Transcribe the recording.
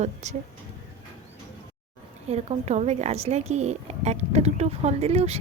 হচ্ছে। এরকম টবে গাছ লাগিয়ে একটা দুটো ফল দিলেও।